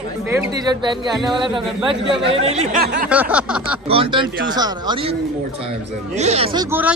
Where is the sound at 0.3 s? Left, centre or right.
Centre; by 3.1 s right.